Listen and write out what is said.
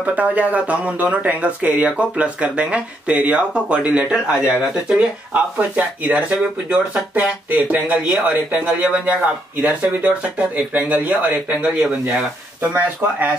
पता हो जाएगा, तो हम उन दोनों ट्रायंगल्स के एरिया को प्लस कर देंगे तो area of quadrilateral आ जाएगा। तो चलिए आप इधर से भी जोड़ सकते हैं तो एक ट्रायंगल ये और एक ट्रायंगल ये बन जाएगा, आप इधर से भी जोड़ सकते हैं तो एक ट्रायंगल ये और एक ट्रायंगल ये बन जाएगा। तो मैं इसको